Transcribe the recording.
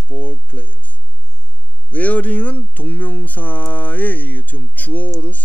Ball players. Wearing은 동명사의 지금 주어로.